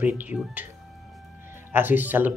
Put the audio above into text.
Youth. As we celebrate